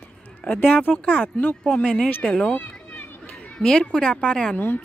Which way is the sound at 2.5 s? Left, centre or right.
Left.